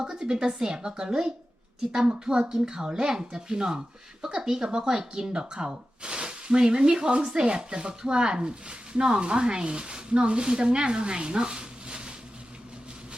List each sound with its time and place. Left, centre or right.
0.1 s speech: right